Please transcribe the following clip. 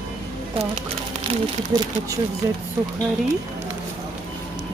Так, я теперь хочу взять сухари.